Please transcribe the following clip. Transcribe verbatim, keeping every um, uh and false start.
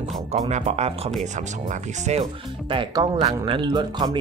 ของกล้องหน้า Pop Up ความละเอียด สามสิบสอง ล้านพิกเซล แต่กล้องหลังนั้นลดความละ